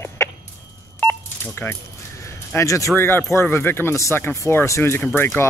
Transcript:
Okay. Engine 3, got a report of a victim on the second floor as soon as you can break off.